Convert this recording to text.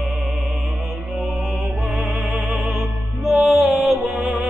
Noel, Noel.